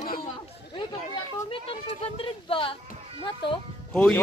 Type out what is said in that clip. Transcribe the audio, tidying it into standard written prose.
Uy, kung Kuya Tommy, tong 500 ba? Mato? Hoy.